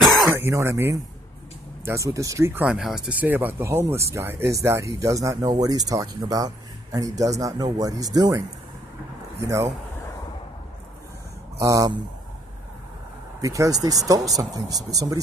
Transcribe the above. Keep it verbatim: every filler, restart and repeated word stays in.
You know what I mean? That's what the street crime has to say about the homeless guy, is that he does not know what he's talking about and he does not know what he's doing, you know? Um, because they stole something. Somebody